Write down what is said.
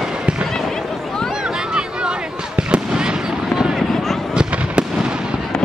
Landing in the water.